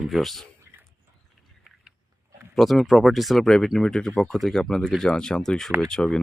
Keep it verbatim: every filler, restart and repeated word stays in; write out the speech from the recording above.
Viewers, প্রথমে property seller private লিমিটেডের পক্ষ থেকে আপনাদেরকে জানাচ্ছি আন্তরিক শুভেচ্ছা, অভিনন্দন।